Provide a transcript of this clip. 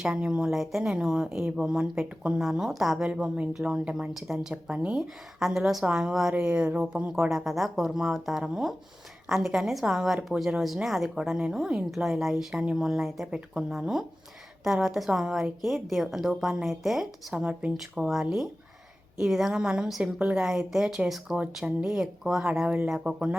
ఈశాన్యమూల అయితే నేను ఈ బొమ్మను పెట్టుకున్నాను. తాబేలు బొమ్మ ఇంట్లో ఉంటే మంచిదని చెప్పని, అందులో స్వామివారి రూపం కూడా కదా కూర్మావతారము, అందుకని స్వామివారి పూజ రోజునే అది కూడా నేను ఇంట్లో ఇలా ఈశాన్యమూలన అయితే పెట్టుకున్నాను. తర్వాత స్వామివారికి ధూపాన్ని అయితే సమర్పించుకోవాలి. ఈ విధంగా మనం సింపుల్గా అయితే చేసుకోవచ్చండి, ఎక్కువ హడావిడి లేకోకుండా.